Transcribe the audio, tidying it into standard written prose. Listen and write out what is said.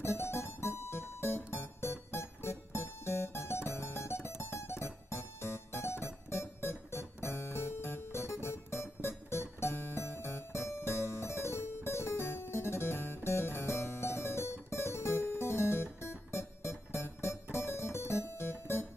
(no speech)